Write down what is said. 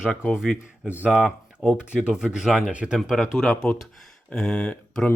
Żakowi za opcję do wygrzania się. Temperatura pod